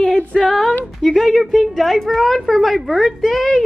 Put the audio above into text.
Handsome, you got your pink diaper on for my birthday?